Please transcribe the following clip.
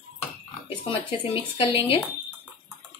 इसको हम अच्छे से मिक्स कर लेंगे।